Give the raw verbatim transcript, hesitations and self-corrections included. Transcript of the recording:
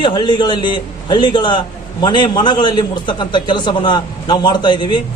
ಹಳ್ಳಿಗಳಲ್ಲಿ, ಹಳ್ಳಿಗಳ ಮನೆ ಮನಗಳಲ್ಲಿ ಮೂಡಿಸ್ತಕ್ಕಂಥ ಕೆಲಸವನ್ನ ನಾವು ಮಾಡ್ತಾ ಇದ್ದೀವಿ.